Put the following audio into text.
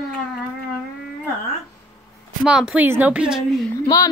Mom, please, no PG. Mom,